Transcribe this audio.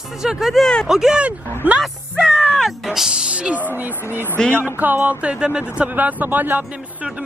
Sıcak hadi. O gün. Nasılsın? Şşş, iyisin iyisin iyisin. Değil. Ya, kahvaltı edemedi tabii, ben sabah labnemi sürdüm.